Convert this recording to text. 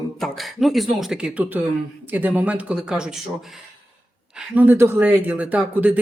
Так, ну і знову ж таки, тут іде момент, коли кажуть, що ну не догледіли, так, куди.